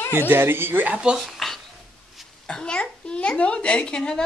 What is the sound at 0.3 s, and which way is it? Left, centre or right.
Speech, right.